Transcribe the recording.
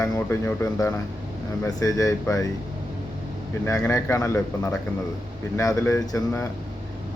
അങ്ങോട്ടും ഇങ്ങോട്ടും എന്താണ് മെസ്സേജ് അയപ്പായി. പിന്നെ അങ്ങനെയൊക്കെയാണല്ലോ ഇപ്പം നടക്കുന്നത്. പിന്നെ അതിൽ ചെന്ന്.